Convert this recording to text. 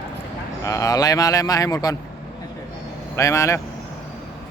ไล่มาไล่มาให้หมดก่อน ไล่มาแล้ว